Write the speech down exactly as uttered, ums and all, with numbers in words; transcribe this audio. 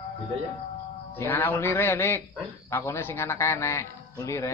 Bila ya? Sing ana ulire ya, Lik. Takone sing ana kene ulire.